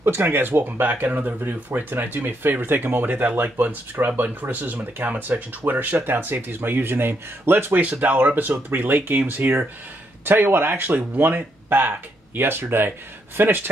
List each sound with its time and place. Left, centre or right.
0.0 s speech: right